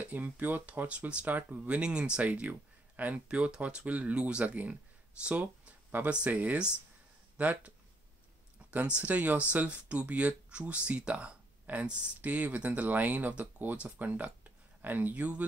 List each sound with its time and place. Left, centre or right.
0.0 s speech: right
5.2 s a sound: right
6.0 s speech: right